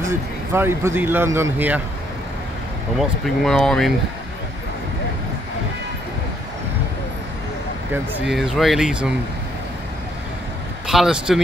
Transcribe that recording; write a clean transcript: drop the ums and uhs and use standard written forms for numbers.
Very busy London here, and what's been going on in against the Israelis and Palestinians.